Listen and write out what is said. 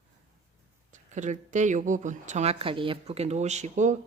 그럴 때 이 부분 정확하게 예쁘게 놓으시고.